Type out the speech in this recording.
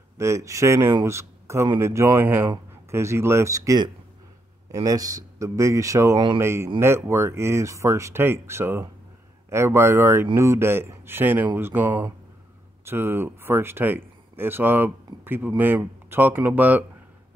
That Shannon was coming to join him because he left Skip. And that's the biggest show on the network is First Take. So everybody already knew that Shannon was going to First Take. That's all people been talking about.